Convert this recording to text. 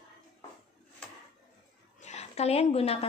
Kalian gunakan